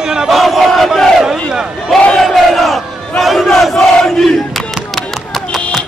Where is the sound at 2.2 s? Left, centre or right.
Centre.